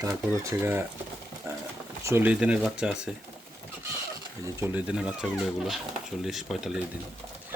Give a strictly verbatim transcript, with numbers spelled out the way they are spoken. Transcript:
তারপর হচ্ছে গা চল্লিশ দিনের বাচ্চা আছে। এই যে চল্লিশ দিনের বাচ্চাগুলো, এগুলো চল্লিশ পঁয়তাল্লিশ দিন।